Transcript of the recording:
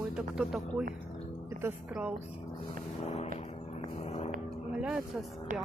Это кто такой? Это страус. Валяются, спят.